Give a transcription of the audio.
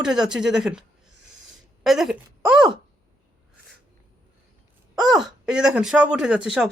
উঠে যাচ্ছে, যে দেখেন, এই দেখেন, ও ও, এই যে দেখেন সব উঠে যাচ্ছে, সব।